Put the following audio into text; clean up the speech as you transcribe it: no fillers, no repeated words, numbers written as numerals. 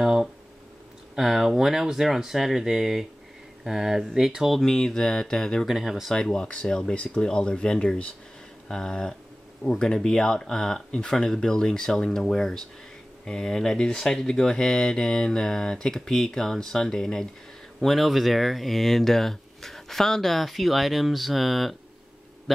Now, when I was there on Saturday, they told me that they were going to have a sidewalk sale. Basically, all their vendors were going to be out in front of the building selling their wares. And I decided to go ahead and take a peek on Sunday, and I went over there and found a few items that